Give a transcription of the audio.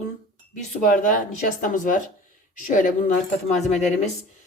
Bir su bardağı nişastamız var. Şöyle bunlar katı malzemelerimiz.